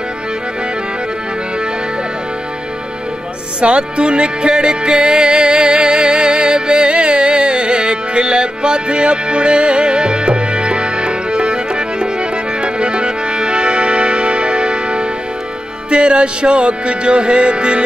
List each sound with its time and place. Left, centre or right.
3.6 s music: right